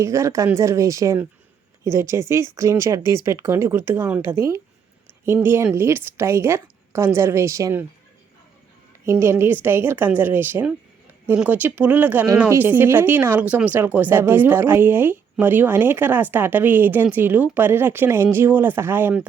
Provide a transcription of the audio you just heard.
Tiger conservation. ఇది వచ్చేసి screen shot తీసి పెట్టుకోండి, గుర్తుగా ఉంటుంది. Indian leads tiger conservation, Indian leads tiger conservation. దీనికి వచ్చి పులుల గణన వచ్చేసి ప్రతి 4 సంవత్సరాలకు ఒకసారి తీస్తారు. WII మరియు అనేక రాష్ట్ర అటవీ ఏజెన్సీలు, పరిరక్షణ ఎన్జిఓల సహాయంతో.